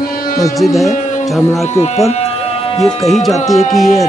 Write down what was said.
मस्जिद है चार मीनार के ऊपर। ये कही जाती है कि ये।